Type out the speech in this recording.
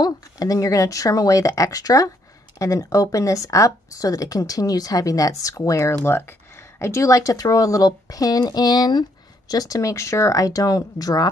And then you're going to trim away the extra and then open this up so that it continues having that square look. I do like to throw a little pin in just to make sure I don't drop.